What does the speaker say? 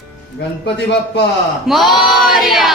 Ganpati Bappa Morya.